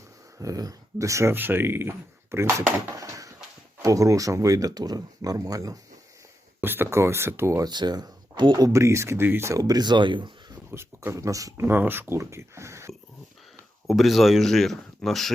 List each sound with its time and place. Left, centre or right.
0.3 s speech: right
1.3 s speech: right
2.9 s a sound: right
3.8 s speech: right
6.6 s speech: right
7.6 s speech: right
8.5 s speech: right
9.6 s speech: right
10.7 s speech: right
11.1 s speech: right
11.6 s speech: right
13.8 s speech: centre